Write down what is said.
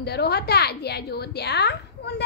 ઉંદરો હતા, જ્યાં જુઓ ત્યાં.